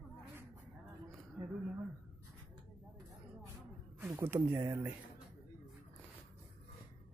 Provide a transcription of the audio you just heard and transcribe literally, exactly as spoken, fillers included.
Kutam jaya le.